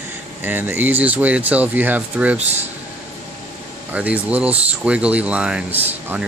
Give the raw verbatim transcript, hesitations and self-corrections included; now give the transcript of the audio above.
And the easiest way to tell if you have thrips are these little squiggly lines on your